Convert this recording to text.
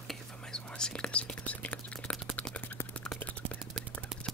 Ok, foi mais uma sílica, sílica, sílica, sílica.